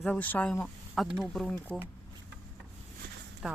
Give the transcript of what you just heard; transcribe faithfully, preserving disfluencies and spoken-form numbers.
Залишаємо одну бруньку.